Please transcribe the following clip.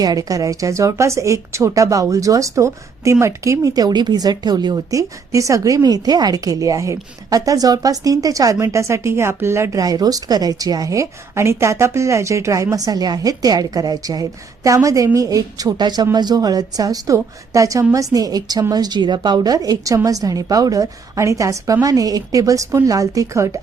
Add करायच्या. जवळपास एक छोटा बाऊल जो असतो ती मटकी मी तेवढी भिजत ठेवली होती, ती सगळी मी इथे ॲड केली आहे. आता जवळपास 3 ते 4 मिनिटासाठी ही आपल्याला ड्राय रोस्ट करायची आहे आणि त्यात आपल्याला जे ड्राय मसाले आहेत ते ॲड करायचे आहेत. त्यामध्ये मी एक छोटा चम्मच जो हळदचा असतो त्या चम्मचने 1 चम्मच जिरा पावडर, 1 चम्मच धणे पावडर आणि त्याचप्रमाणे 1 टेबलस्पून लाल तिखट.